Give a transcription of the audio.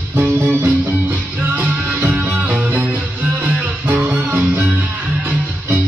Don't remember this little song of mine.